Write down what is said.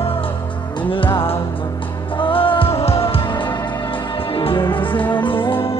En el alma, vientos de amor.